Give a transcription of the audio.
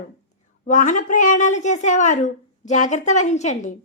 వాహన ప్రయాణాలు చేసేవారు జాగ్రత్త వహించండి.